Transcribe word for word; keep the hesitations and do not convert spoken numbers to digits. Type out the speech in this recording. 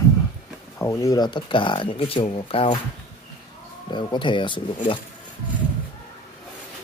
Hầu như là tất cả những cái chiều cao đều có thể sử dụng được.